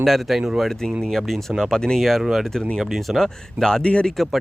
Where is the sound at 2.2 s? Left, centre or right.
Centre.